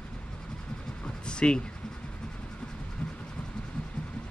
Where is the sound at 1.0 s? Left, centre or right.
Left.